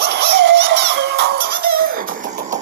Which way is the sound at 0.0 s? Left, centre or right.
Right.